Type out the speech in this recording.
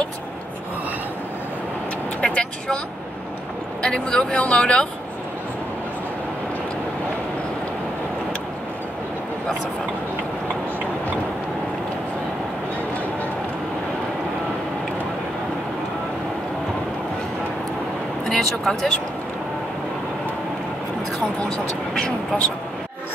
Bij het tankstation. En ik moet ook heel nodig. Wacht even. Wanneer het zo koud is, moet ik gewoon constant plassen.